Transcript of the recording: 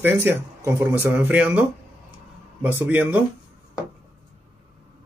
Conforme se va enfriando, va subiendo.